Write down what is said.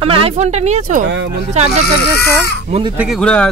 আমার আইফোনটা নিয়েছো? চার্জার টার্জার সব মন্দির থেকে ঘুরে।